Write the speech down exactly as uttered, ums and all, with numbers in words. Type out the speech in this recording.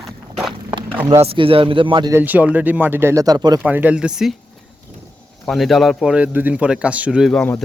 আমরা আজকে জায়গার মধ্যে মাটি ডালছি অলরেডি, মাটি ডাইলে তারপরে পানি ডালতেছি। পানি ডালার পরে দুদিন পরে কাজ শুরু হইব আমাদের।